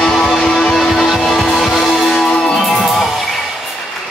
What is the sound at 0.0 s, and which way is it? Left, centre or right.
Music, centre.